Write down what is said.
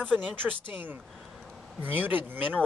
Have an interesting muted mineral.